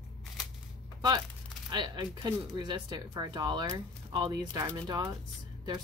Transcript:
But I couldn't resist it for $1. All these diamond dots. They're